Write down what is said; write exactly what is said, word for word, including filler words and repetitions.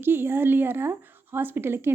ஏர்லியராக ஹாஸ்பிட்டலுக்கு.